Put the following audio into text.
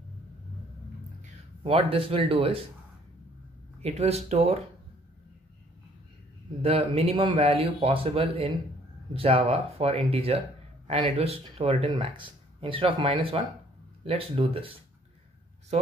What this will do is it will store the minimum value possible in Java for integer and it will store it in max. Instead of -1, let's do this. So